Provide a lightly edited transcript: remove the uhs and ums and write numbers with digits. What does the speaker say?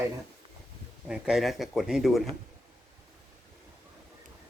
นะ ไกลแล้วจะกดให้ดูนะครับ